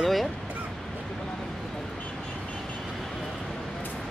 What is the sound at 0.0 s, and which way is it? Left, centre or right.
Bow-wow, centre.